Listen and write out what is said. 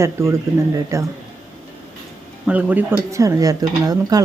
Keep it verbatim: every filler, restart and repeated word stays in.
ചേർത്ത് കൊടുക്കുന്നുണ്ട് കേട്ടോ. മുളക് പൊടി കുറച്ചാണ് ചേർത്ത് കൊടുക്കുന്നത്. അതൊന്ന് കളർ.